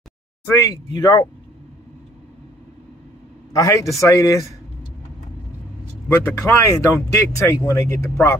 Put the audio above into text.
See, you don't, I hate to say this, but the client don't dictate when they get the property.